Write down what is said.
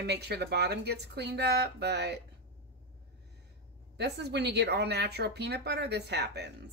Make sure the bottom gets cleaned up, but this is when you get all natural peanut butter, this happens.